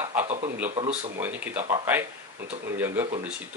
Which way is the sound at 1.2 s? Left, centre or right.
Centre.